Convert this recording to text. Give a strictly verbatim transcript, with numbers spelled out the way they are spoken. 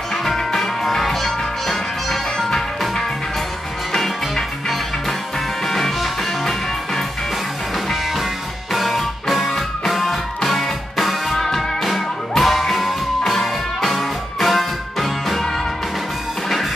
(no speech)